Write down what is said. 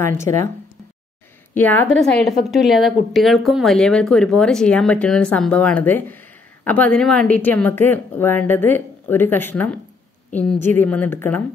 കാണിച്ചു തരാം. യാതൊരു സൈഡ് എഫക്റ്റും ഇല്ലാതെ കുട്ടികൾക്കും വലിയവർക്കും ഒരുപോലെ ചെയ്യാൻ പറ്റുന്നൊരു സംഭവമാണിത്. അപ്പോൾ അതിന് വേണ്ടിയിട്ട് നമുക്ക് വേണ്ടത് ഒരു കഷ്ണം ഇഞ്ചി ഇതിമെന്ന് എടുക്കണം.